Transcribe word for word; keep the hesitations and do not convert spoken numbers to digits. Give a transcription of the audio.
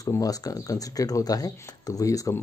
मास concentrate होता है तो वही इसका।